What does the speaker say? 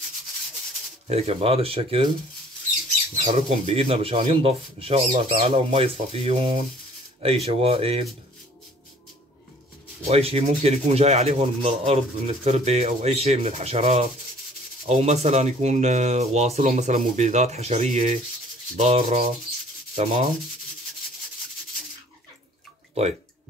هيك بهذا الشكل نحركهم بايدنا مشان ينضف ان شاء الله تعالى وما يصفى فيهم اي شوائب واي شيء ممكن يكون جاي عليهم من الأرض، من التربة، أو اي شيء من الحشرات، أو مثلا يكون واصلهم مثلا مبيدات حشريه ضارة. تمام. طيب.